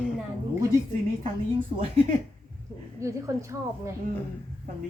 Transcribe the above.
นาน โอ้ยยิ่งสีนี้ทางนี้ยิ่งสวย อยู่ที่คนชอบไง อืมฝั่งนี้